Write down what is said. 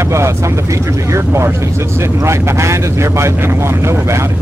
Some of the features of your car, since it's sitting right behind us and everybody's going to want to know about it.